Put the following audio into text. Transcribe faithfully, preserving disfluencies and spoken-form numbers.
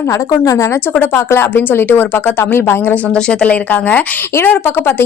நடக்கும்னு நான் நினைச்சு கூட பார்க்கல அப்படின்னு சொல்லிட்டு ஒரு பக்கம் தமிழ் பயங்கர சந்தோஷத்துல இருக்காங்க. இன்னொரு பக்கம் பார்த்தீங்க.